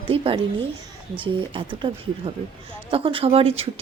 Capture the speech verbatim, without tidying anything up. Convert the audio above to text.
ভাবতেই পারিনি যে এতটা ভিড় হবে। তখন সবারই ছুটি।